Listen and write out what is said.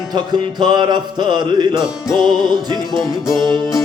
Takım taraftarıyla gol cimbom gol.